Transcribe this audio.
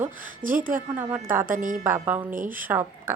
যেহেতু এখন আমার দাদা নেই, বাবাও নেই, সব।